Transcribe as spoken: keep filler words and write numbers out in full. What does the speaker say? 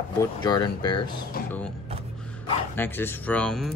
Both Jordan pairs. So next is from